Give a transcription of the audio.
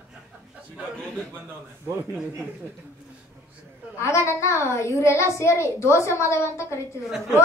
ಆಗ ನನ್ನ ಇವರೆಲ್ಲ ಸೇರಿ ದೋಸೆ ಮಾಧವ ಅಂತ ಕರೀತಿದ್ರು.